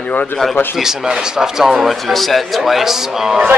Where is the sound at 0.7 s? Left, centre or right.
Centre.